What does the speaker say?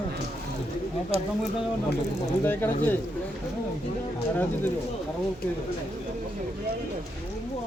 പരാതി തരുമോ? 60 റുപ്യ തരുമോ?